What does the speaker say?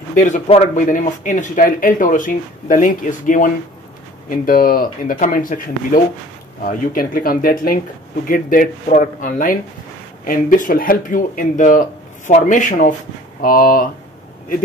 There is a product by the name of N-acetyl L-tyrosine. The link is given in the comment section below. You can click on that link to get that product online, and this will help you in the formation of